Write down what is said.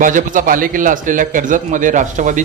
भाजपचा बालेकिल्ला असलेल्या कर्जतमध्ये राष्ट्रवादी.